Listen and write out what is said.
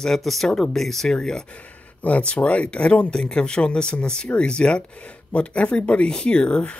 At the starter base area. That's right. I don't think I've shown this in the series yet, but everybody here